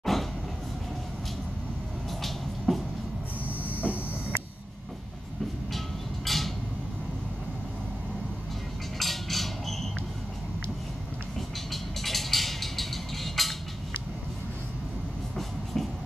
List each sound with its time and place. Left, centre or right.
0.0 s train: centre
2.2 s vehicle: centre
3.4 s hiss: left
6.2 s a sound: centre
9.0 s a sound: centre
11.3 s vehicle: centre
15.3 s train: centre